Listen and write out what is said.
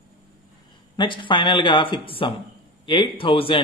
Next ఫైనల్గా fifth sum, 8000.